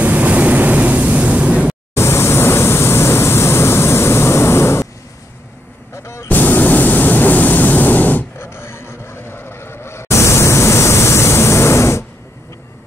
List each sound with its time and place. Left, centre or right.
0.0 s vehicle: right
2.0 s vehicle: left
6.2 s a sound: left
8.5 s vehicle: left